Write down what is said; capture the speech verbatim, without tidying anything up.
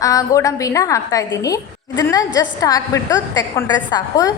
ಗೋಡಂಬಿನ ಹಾಕ್ತಾಯಿದ್ದೀನಿ. ಇದನ್ನು ಜಸ್ಟ್ ಹಾಕಿಬಿಟ್ಟು ತೆಕ್ಕೊಂಡ್ರೆ ಸಾಕು.